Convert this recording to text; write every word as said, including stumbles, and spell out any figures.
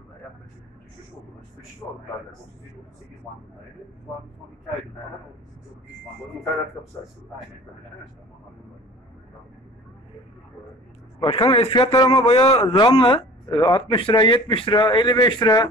Yaklaşık düşüş oldu. Düşüş oldu. Yani otuz yedi otuz sekiz bandındaydı. Şu an son iki aydır falan otuz üç otuz üç bandında. Bu internet kapısı açıldı. Aynen. Aynen. Başkanım, et fiyatları ama bayağı zamlı. E, altmış lira, yetmiş lira, elli beş lira.